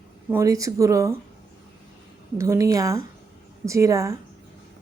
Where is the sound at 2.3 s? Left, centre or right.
Centre.